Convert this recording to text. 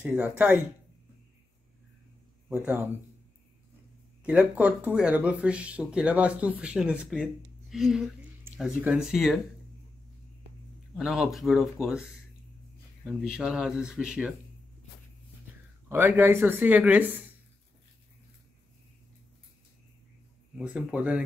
It's a tie. But Caleb caught two edible fish, so Caleb has two fish in his plate. As you can see here. And a hopsbird, of course. And Vishal has his fish here. Alright guys, so see you, Grace. Most important.